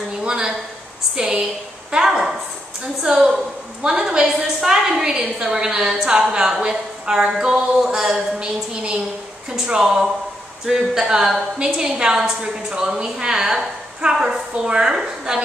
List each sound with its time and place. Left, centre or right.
0.2 s a woman's voice: centre
1.1 s a sound: centre
3.0 s a woman's voice: centre